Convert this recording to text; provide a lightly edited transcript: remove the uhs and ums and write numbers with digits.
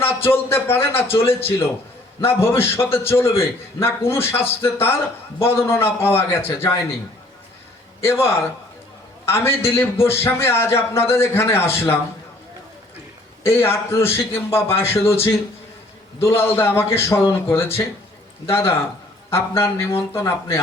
না চলতে পারে, না চলেছিল, না ভবিষ্যতে চলবে, না কোনো শাস্ত্রে তার বর্ণনা পাওয়া গেছে, যায়নি। এবার আমি দিলীপ গোস্বামী আজ আপনাদের এখানে আসলাম। এই আটরশি কিংবা বাঁশরচি দুলালদা আমাকে স্মরণ করেছে, দাদা আপনার নিমন্ত্রণ, আপনি।